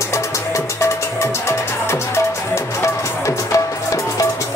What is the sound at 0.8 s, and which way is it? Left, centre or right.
Music, left.